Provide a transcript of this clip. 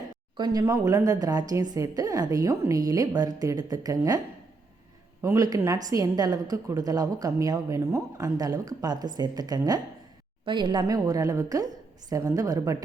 கொஞ்சமாக உலர்ந்த திராட்சையும் சேர்த்து அதையும் நெய்யிலே வறுத்து எடுத்துக்கோங்க. உங்களுக்கு நட்ஸ் எந்த அளவுக்கு கூடுதலாகவும் கம்மியாகவும் வேணுமோ அந்த அளவுக்கு பார்த்து சேர்த்துக்கங்க. இப்போ எல்லாமே ஓரளவுக்கு செவந்து வறுபட்டு.